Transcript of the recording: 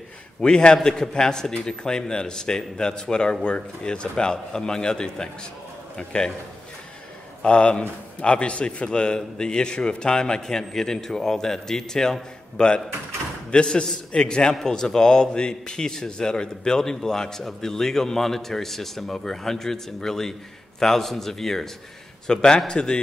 We have the capacity to claim that estate, and that's what our work is about, among other things. Okay. Obviously, for the issue of time, I can't get into all that detail, but this is examples of all the pieces that are the building blocks of the legal monetary system over hundreds and really thousands of years. So back to the